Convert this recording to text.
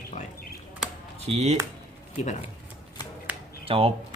ปล่อย ขี้ ที่พลัง จบ